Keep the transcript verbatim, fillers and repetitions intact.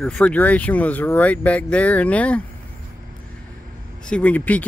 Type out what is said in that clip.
Refrigeration was right back there and there. See if we can peek.